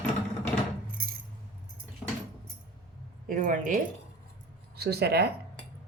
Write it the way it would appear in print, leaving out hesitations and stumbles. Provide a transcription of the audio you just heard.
ఇదిగోండి చూసారా?